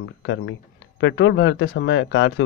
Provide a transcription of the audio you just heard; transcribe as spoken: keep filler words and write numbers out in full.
कर्मी। पेट्रोल भरते समय कार से।